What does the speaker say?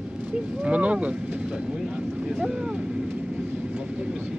Много? Так, мы в автобусе.